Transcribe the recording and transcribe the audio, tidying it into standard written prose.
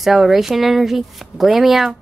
Acceleration Energy, Glameow,